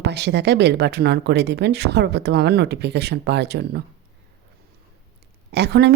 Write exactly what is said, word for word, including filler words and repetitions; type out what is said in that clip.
পাশে থাকা bell button on করে দেবেন সর্বপ্রথম আমার নোটিফিকেশন পাওয়ার জন্য। এখন আমি।